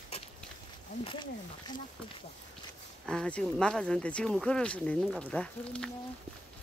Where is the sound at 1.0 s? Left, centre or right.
Centre.